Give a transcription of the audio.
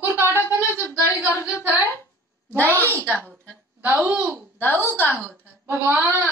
कुकुर काटत है ना, जब दई गरजत है। दई का होत है? दऊ। दऊ का होत है? भगवान।